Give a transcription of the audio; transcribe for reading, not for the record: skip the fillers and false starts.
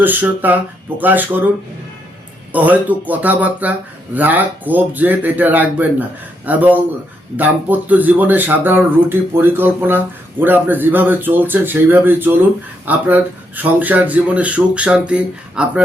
নিজস্বতা প্রকাশ করুন। হয়তো কথাবার্তা, রাগ, ক্ষোভ, জেদ এটা রাখবেন না। এবং দাম্পত্য জীবনে সাধারণ রুটি পরিকল্পনা করে আপনি যেভাবে চলছেন সেইভাবেই চলুন। আপনার সংসার জীবনে সুখ শান্তি, আপনার।